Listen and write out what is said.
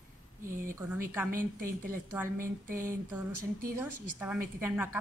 Económicamente, intelectualmente, en todos los sentidos, y estaba metida en una